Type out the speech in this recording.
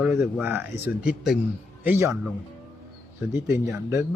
รู้สึกว่าไอ้ส่วนที่ตึงไอ้หย่อนลง ส่วนที่ตึงหย่อนโดย